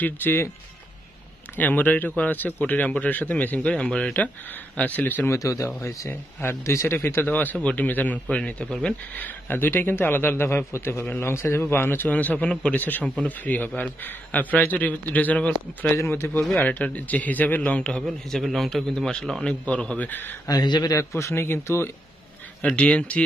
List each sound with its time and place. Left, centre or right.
0.0 s a man's voice: left
1.6 s a man's voice: left
4.7 s a man's voice: left
5.3 s speech: left
6.0 s speech: left
7.1 s a man's voice: left
8.6 s speech: centre
9.1 s a man's voice: left
12.1 s a man's voice: left
18.0 s a man's voice: centre
20.1 s a man's voice: left
20.4 s speech: left
22.6 s a man's voice: centre